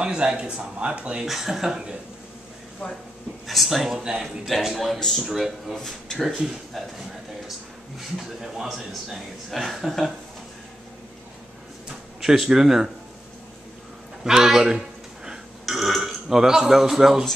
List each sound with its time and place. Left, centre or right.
0.0 s a man's voice: centre
1.2 s speech: centre
3.4 s speech: centre
5.9 s speech: centre
6.2 s speech: centre
8.4 s speech: centre
12.2 s speech: centre
14.2 s a sound: centre
15.6 s speech: centre